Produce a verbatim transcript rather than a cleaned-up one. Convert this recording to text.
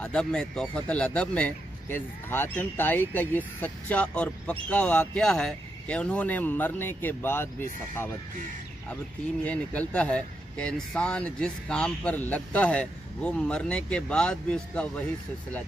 अदब में, तोहफ़तुल अदब में, कि हातिम ताई का ये सच्चा और पक्का वाक़या है कि उन्होंने मरने के बाद भी सखावत की। अब थीम ये निकलता है कि इंसान जिस काम पर लगता है वो मरने के बाद भी उसका वही सिलसिला।